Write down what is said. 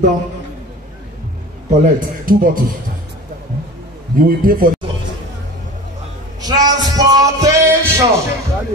Don collect two bottles. You will pay for Transportation.